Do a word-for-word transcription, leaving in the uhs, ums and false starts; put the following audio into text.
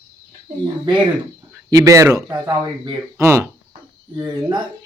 ಈ ಬೇರು. ಈ ಬೇರು. ಶತಾವರಿ ಬೇರು. ಹ್ಞೂ. ಇದನ್ನ.